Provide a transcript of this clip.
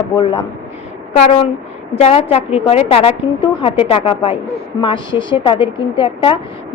বললাম, কারণ যারা চাকরি করে তারা কিন্তু হাতে টাকা পায়, মাস শেষে তাদের কিন্তু একটা।